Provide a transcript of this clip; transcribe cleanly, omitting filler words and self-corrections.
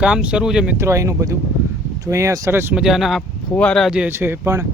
કામ શરૂ છે મિત્રો અહીંનું બધું. જો અહીંયા સરસ મજાના ફુવારા જે છે પણ.